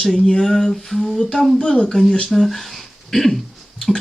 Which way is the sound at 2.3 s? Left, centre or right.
Centre.